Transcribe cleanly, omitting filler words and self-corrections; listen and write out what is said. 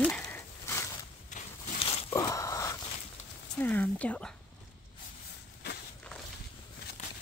งามเจ้า